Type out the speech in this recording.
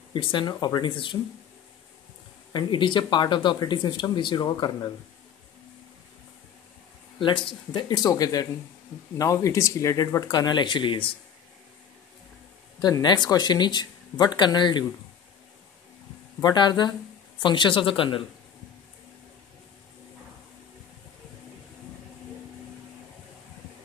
It's an operating system, and it is a part of the operating system which is called kernel. It's okay that now it is clear that what kernel actually is. The next question is, what kernel do? What are the functions of the kernel?